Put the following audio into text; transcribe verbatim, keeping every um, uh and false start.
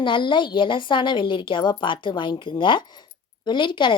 நல்ல எலசான வெள்ளரிக்காவை பார்த்து வாங்கிக்கோங்க. வெள்ளரிக்காயில்.